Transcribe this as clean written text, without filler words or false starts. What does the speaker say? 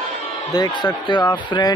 देख सकते हो आप फ्रेंड।